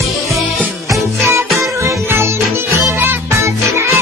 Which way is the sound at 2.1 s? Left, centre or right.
Right.